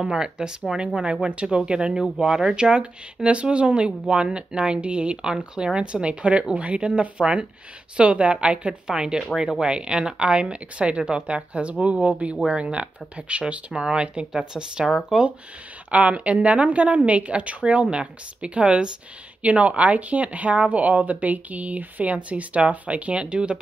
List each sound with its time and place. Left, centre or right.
0.0 s speech: right
0.9 s speech: right
2.1 s speech: centre
15.9 s speech: right